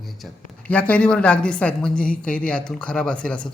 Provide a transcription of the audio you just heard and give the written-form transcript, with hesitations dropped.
घ्यायच्यात. या कैरीवर डाग दिसत आहेत म्हणजे ही कैरी आतून खराब असेल असं.